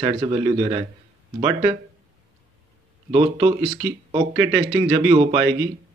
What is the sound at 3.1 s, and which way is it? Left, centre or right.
Speech, centre.